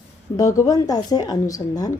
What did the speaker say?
भगवंताचे अनुसंधान.